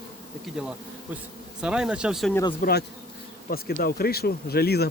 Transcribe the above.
Такі діла. Ось сарай почав сьогодні розбирати, поскидав кришу, желізо.